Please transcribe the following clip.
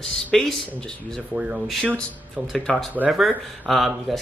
Space and just use it for your own shoots, film TikToks, whatever. You guys